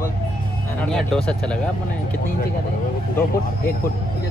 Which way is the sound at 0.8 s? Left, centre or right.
Centre.